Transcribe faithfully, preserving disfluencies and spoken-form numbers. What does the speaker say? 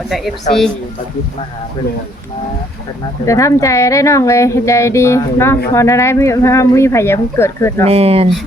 จาก เอฟ ซี บาจิตมาหาเพิ่นมาเพิ่นมา แต่ทำใจได้น้องเลยใจดีเนาะพอได้มีมีไผอยากมันเกิดขึ้นเนาะ แม่น.